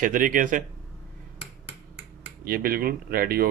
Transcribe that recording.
अच्छे तरीके से ये बिल्कुल रेडी हो।